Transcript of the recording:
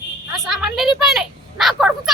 నా సామాన్లు ఇరిగిపోయినాయి. నా కొడుకు.